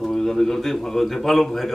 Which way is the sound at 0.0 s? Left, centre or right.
Centre.